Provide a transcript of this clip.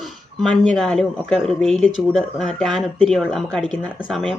മഞ്ഞുകാലവും ഒക്കെ ഒരു വെയിൽ ചൂട് ടാൻ ഒത്തിരിയുള്ള നമുക്ക് അടിക്കുന്ന സമയം.